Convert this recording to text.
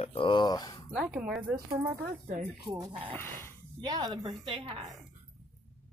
Ugh. And I can wear this for my birthday. It's a cool hat. Yeah, the birthday hat.